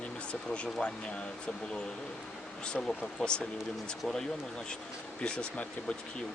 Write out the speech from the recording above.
Місце проживання це було село Квасилів Рівненського району. Значить, після смерті батьків.